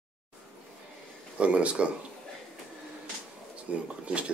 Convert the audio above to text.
Tak jsme dneska s kořeničky.